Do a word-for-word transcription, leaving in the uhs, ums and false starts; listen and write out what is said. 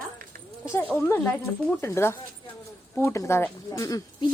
പക്ഷെ ഒന്നുണ്ടായിട്ടുണ്ട്, പൂട്ടുണ്ട്, ദാ പൂട്ടുണ്ട് താഴെ. ഉം, ഉം.